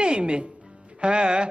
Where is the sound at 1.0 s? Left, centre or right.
Right.